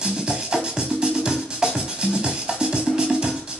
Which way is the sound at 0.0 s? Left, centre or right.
Right.